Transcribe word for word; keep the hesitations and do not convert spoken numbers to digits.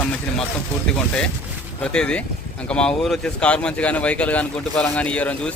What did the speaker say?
సంబంధించిన మొత్తం పూర్తిగా ఉంటాయి ప్రతిదీ. ఇంకా మా ఊరు వచ్చేసి కారుమంచి కానీ, వైకల్ కానీ, గుంటుపాలెం కానీ ఎవరైనా చూసి.